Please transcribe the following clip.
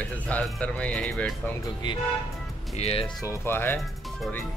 वैसे ज़्यादातर मैं यहीं बैठता हूँ क्योंकि ये सोफ़ा है, सॉरी।